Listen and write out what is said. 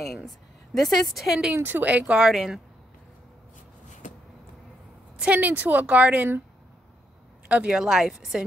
This is tending to a garden. Tending to a garden of your life,